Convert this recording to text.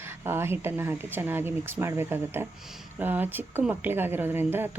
ಹಿಟ್ಟನ್ನು ಹಾಕಿ ಚೆನ್ನಾಗಿ ಮಿಕ್ಸ್ ಮಾಡಬೇಕಾಗುತ್ತೆ. ಚಿಕ್ಕ ಮಕ್ಕಳಿಗಾಗಿರೋದ್ರಿಂದ.